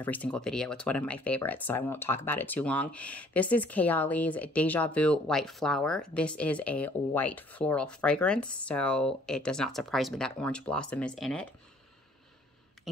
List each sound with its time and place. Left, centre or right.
0.0 s speech: centre